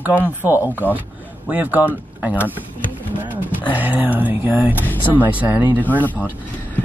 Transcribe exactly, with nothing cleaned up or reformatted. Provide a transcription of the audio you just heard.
Gone for, oh god, we have gone, hang on. There we go. Some may say I need a GorillaPod.